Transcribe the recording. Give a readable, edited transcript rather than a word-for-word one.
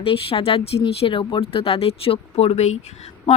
তাদের সাজার জিনিসের ওপর তো তাদের চোখ পড়বেই।